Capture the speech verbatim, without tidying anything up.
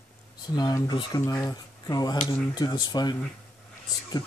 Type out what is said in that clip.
So now I'm just gonna go ahead and do this fight and skip.